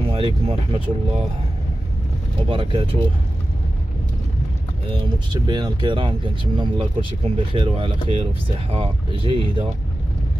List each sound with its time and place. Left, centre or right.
0.0 s speech: right
2.5 s speech: right
5.3 s speech: centre